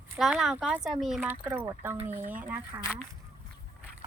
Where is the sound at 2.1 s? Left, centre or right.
Centre.